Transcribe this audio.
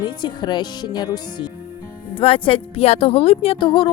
Хрещення Русі. 25 липня того